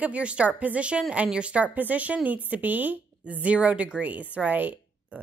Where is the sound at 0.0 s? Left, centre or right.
Right.